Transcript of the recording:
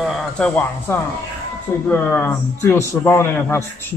在网上，这个《自由时报》呢，它提。